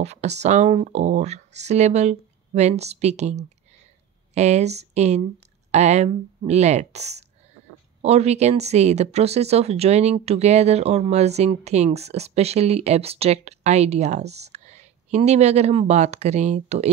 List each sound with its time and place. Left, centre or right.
0.0 s speech: right